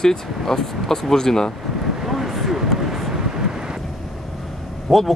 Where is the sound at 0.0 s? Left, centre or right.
Centre.